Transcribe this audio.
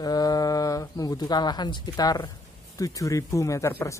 Membutuhkan lahan sekitar 7.000 meter persegi.